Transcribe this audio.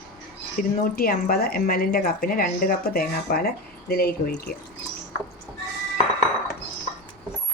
250 ml കപ്പിന് 2 cup തേങ്ങാപ്പാൽ ഇതിലേക്ക് ഒഴിക്കുക.